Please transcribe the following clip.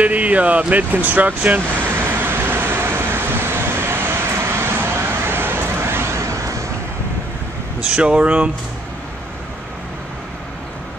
City mid-construction. The showroom.